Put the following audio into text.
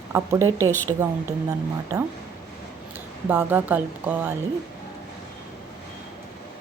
అప్పుడే టేస్ట్గా ఉంటుందన్నమాట. బాగా కలుపుకోవాలి.